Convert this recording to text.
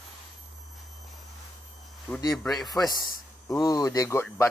Today breakfast. Oh, they got.